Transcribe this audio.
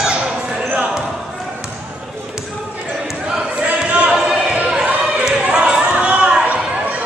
Set it up. Set it up. Get across the line.